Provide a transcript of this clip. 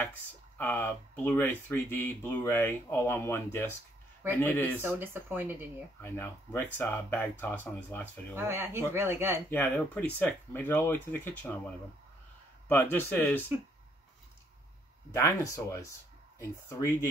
Blu-ray 3D, Blu-ray, all on one disc. And it Rick would be so disappointed in you. I know. Rick's bag toss on his last video. Oh, yeah, he's really good. Yeah, they were pretty sick. Made it all the way to the kitchen on one of them. But this is Dinosaurs in 3D.